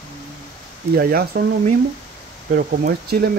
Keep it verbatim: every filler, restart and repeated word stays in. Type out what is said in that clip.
Y allá son lo mismo, pero como es chile